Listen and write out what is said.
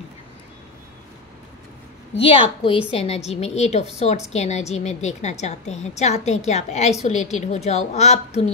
ये आपको इस एनर्जी में, 8 ऑफ स्वॉर्ड्स की एनर्जी में देखना चाहते हैं, चाहते हैं कि आप आइसोलेटेड हो जाओ, आप दुनिया।